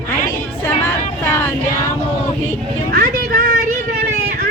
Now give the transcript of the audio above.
അടിച്ചമർത്താൻ വ്യാമോഹിക്കും. അധികാരികളെ.